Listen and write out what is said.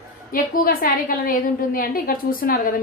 ఎక్కువగా శారీ కలర్ ఏది ఉంటుంది అంటే ఇక్కడ చూస్తున్నారు కదా.